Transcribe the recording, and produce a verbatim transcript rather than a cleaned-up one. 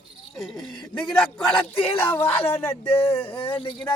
இன்னைக்கு நான் குளத்தில வாழ நட்டு, இன்னைக்கு நான்.